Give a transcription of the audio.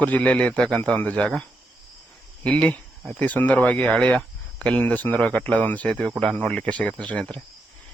ಜಿಲ್ಲೆಯಲ್ಲಿ ಇರ್ತಕ್ಕಂಥ ಒಂದು ಜಾಗ. ಇಲ್ಲಿ ಅತಿ ಸುಂದರವಾಗಿ ಹಳೆಯ ಕಲ್ಲಿನಿಂದ ಸುಂದರವಾಗಿ ಕಟ್ಟಲಾದ ಒಂದು ಸೇತುವೆ ಕೂಡ ನೋಡಲಿಕ್ಕೆ ಸಿಗುತ್ತೆ ಸ್ನೇಹಿತರೆ.